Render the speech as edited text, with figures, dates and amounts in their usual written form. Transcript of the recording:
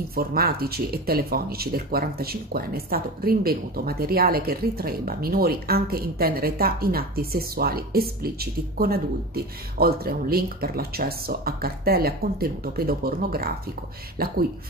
Informatici e telefonici del 45enne è stato rinvenuto materiale che ritraeva minori anche in tenera età in atti sessuali espliciti con adulti, oltre a un link per l'accesso a cartelle a contenuto pedopornografico, la cui